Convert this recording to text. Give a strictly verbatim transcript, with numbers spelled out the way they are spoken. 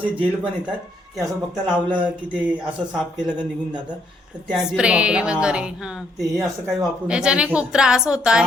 असे जेल पण येतात की असं फक्त लावलं की ते असं साफ केलं का निघून जातं, तर त्या जेल स्प्रे वापरा. हा. वगैरे, हा. ते हे असं काही वापरू नका. याच्याने खूप त्रास होत आहे.